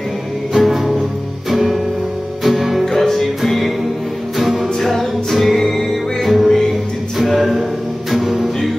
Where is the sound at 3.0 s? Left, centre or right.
Centre.